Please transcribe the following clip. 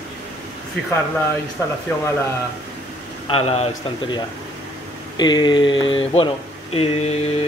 Fijar la instalación a la estantería. Bueno,